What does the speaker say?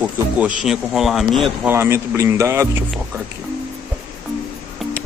Porque o coxinha com rolamento, rolamento blindado. Deixa eu focar aqui.